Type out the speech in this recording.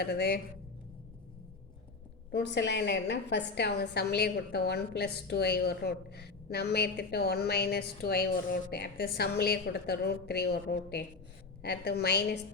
வருது? ரூட்ஸ் எல்லாம் என்னன்னா, ஃபஸ்ட்டு அவங்க சம்லேயே கொடுத்த 1 + 2i ஒரு ரூட், நம்ம எடுத்துகிட்டு 1 - 2i ஒரு ரூட்டு, அடுத்து சம்லேயே கொடுத்த ரூட் 3 ஒரு ரூட்டு, அடுத்து மைனஸ்.